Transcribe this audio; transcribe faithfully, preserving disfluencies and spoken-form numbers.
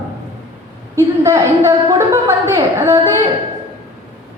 இந்த இந்த குடும்பம் வந்து, அதாவது.